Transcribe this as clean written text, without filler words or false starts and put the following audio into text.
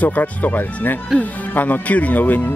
ソカツとかですね、きゅうりの上に。